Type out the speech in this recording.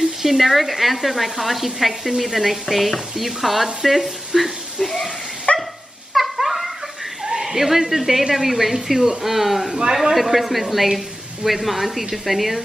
She never answered my call. She texted me the next day. You called, sis? It was the day that we went to the Christmas lights with my auntie Jasenia.